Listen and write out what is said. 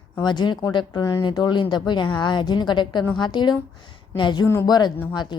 હવે ઝીણકું ટ્રેક્ટરની ટોલીને તો પડ્યા. આ ઝીણકા ટ્રેક્ટરનું હાતીડું ને આ જૂનું બળદનું હાતીડું.